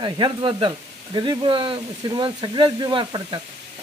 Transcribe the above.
हेल्थबद्दल गरीब श्रीमंत सगळेच बिमार पडतात.